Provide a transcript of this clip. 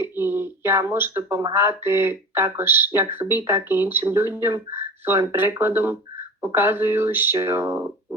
І я можу допомагати також як собі, так і іншим людям своїм прикладом. Показую, що